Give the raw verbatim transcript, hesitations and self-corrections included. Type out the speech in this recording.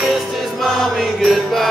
Kissed his mommy goodbye.